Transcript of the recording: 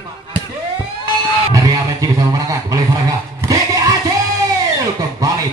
Dari Abenci bisa memenangkan kembali Farah. Keke Acil kembali.